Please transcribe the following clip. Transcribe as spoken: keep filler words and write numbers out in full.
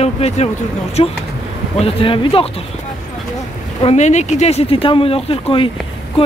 U Petrovu trudnoću, onda treba biti doktor. A ne neki deseti tamo doktor koji, koji